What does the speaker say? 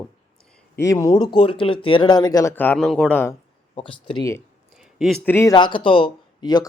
ఈ మూడు కోరికలు తీరడానికి గల కారణం కూడా ఒక స్త్రీయే. ఈ స్త్రీ రాకతో ఈ యొక్క.